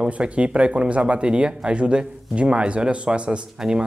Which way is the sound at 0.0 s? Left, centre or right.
Right.